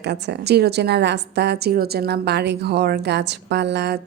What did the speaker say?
কাছে। চিরচেনা রাস্তা, চিরচেনা বাড়িঘর, গাছপালা,